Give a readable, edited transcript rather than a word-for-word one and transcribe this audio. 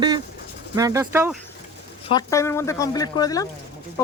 ম্যাট্রেসটাও short টাইমের মধ্যে complete করে দিলাম।